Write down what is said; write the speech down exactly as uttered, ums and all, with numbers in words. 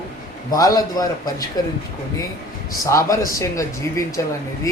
వాళ్ళ ద్వారా పరిష్కరించుకొని సామరస్యంగా జీవించాలనేది.